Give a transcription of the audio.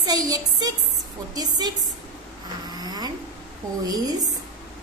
X6 46 and who is?